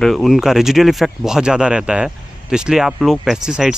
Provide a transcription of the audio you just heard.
उनका residual effect बहुत ज़्यादा रहता है। तो इसलिए आप लोग पेस्टिसाइड।